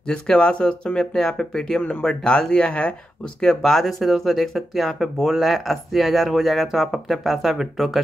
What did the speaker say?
जिसके बाद दोस्तों मैं अपने यहाँ पे पेटीएम नंबर डाल दिया है। उसके बाद इसे दोस्तों देख सकते हैं यहाँ पे बोल रहा है 80,000 हो जाएगा तो आप अपना पैसा विड्रॉ कर।